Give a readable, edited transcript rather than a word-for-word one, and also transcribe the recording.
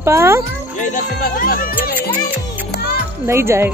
नहीं जाएगा।